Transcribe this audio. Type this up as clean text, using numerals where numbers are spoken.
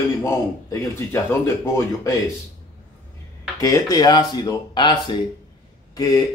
Limón en el chicharrón de pollo es que este ácido hace que